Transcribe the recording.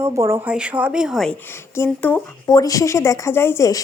বড় হয়, সবই হয়, কিন্তু পরিশেষে দেখা যায় যে।